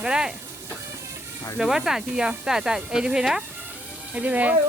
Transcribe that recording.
ก็ได้ หรือว่าจ่ายทีเดียวจ่าย Alipay นะ Alipay.